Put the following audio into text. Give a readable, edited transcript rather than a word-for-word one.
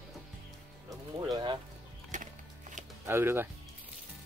Được muối rồi hả? Ừ được rồi.